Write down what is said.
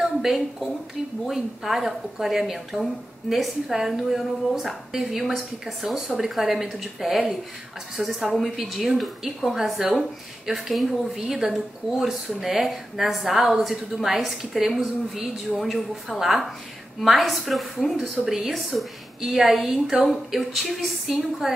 Também contribuem para o clareamento. Então, nesse inverno eu não vou usar. Eu vi uma explicação sobre clareamento de pele, as pessoas estavam me pedindo e com razão. Eu fiquei envolvida no curso, né, nas aulas e tudo mais, que teremos um vídeo onde eu vou falar mais profundo sobre isso. E aí, então, eu tive sim um clareamento.